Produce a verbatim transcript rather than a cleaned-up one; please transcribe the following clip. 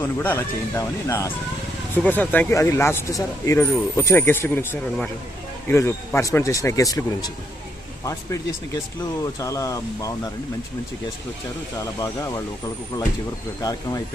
కూడా అలా చేద్దామని నా ఆశ. Super sir, thank you. అది లాస్ట్ సార్, ఈరోజు వచ్చిన గెస్ట్ల గురించి సార్ రెండు మాటలు, ఈరోజు పార్టిసిపేట్ చేసిన గెస్ట్ల గురించి. పార్టిసిపేట్ చేసిన గెస్ట్లు చాలా బాగున్నారండి. మంచి మంచి గెస్ట్లు వచ్చారు. చాలా బాగా వాళ్ళు ఒకరికొకళ్ళ చివరి కార్యక్రమం అయిపోయింది.